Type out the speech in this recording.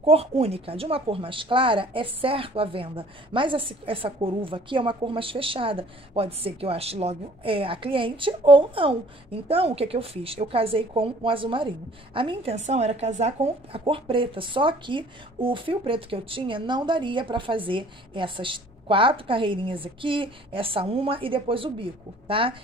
Cor única, de uma cor mais clara, é certo a venda, mas essa cor uva aqui é uma cor mais fechada. Pode ser que eu ache logo a cliente ou não. Então, o que que eu fiz? Eu casei com o azul marinho. A minha intenção era casar com a cor preta, só que o fio preto que eu tinha não daria para fazer essas quatro carreirinhas aqui, essa uma e depois o bico, tá?